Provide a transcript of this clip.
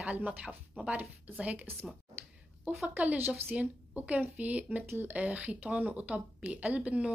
على المتحف، ما بعرف إذا هيك اسمه. وفكر لي الجفصين، وكان في مثل خيطان وقطب بقلب.